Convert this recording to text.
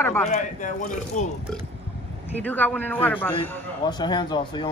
Water bottle. That one is full. He do got one in the water bottle. Wash your hands off so you don't.